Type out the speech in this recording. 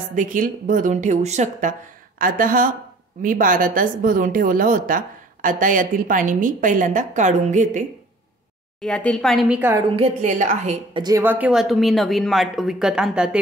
देखील भरून ठेवू शकता. आता हा मी 12 तास भरून ठेवला होता. आता यातील पाणी मी पहिल्यांदा काढून घेते. यातील पाणी मी काढून घेतलेलं आहे. जेव्हा केव्हा तुम्ही नवीन माठ विकत आणता.